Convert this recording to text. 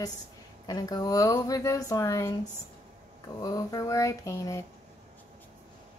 Just gonna go over those lines, go over where I painted.